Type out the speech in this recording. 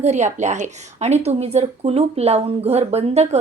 घरी आपल्या आहे आणि तुम्ही जर कुलूप लावून घर बंद